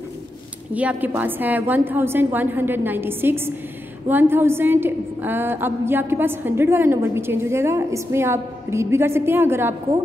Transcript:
ये आपके पास है 1196, 1000। अब ये आपके पास 100 वाला नंबर भी चेंज हो जाएगा। इसमें आप रीड भी कर सकते हैं अगर आपको।